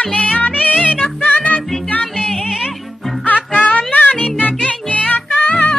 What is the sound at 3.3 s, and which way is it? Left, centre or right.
Music, left.